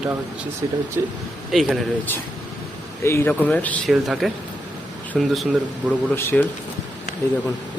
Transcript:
হচ্ছে সেটা হচ্ছে এইখানে রয়েছে। এই রকমের সেল থাকে, সুন্দর সুন্দর বড় বড় সেল। এই দেখুন।